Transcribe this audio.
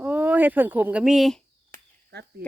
โอ้เห็ดเผิ่งขมก็มี ตัดปี